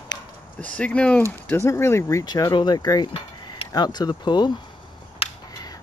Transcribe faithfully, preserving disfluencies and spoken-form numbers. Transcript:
The signal doesn't really reach out all that great out to the pool.